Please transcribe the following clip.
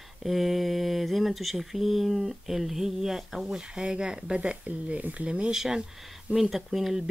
زي ما أنتم شايفين اللي هي أول حاجة بدأ ال inflammation من تكوين.